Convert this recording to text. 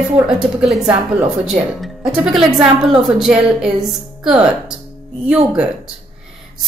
Therefore, a typical example of a gel. A typical example of a gel is curd, yogurt.